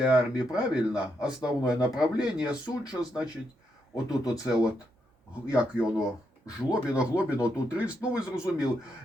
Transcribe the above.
Армии, правильно? Основное направление, Суджа, значить, отут оце от, як воно, Жлобіно, Глобіно, тут Рильськ, ну ви зрозуміли.